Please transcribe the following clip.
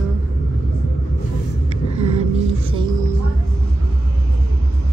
हामी चाहिँ।